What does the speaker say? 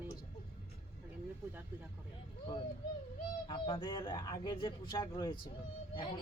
এমনি পূজা টুজা করে। করেন না। আপনাদের আগের যে পোশাক রয়েছিল এখন।